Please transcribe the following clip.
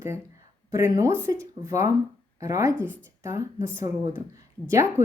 Приносить вам радість та насолоду. Дякую.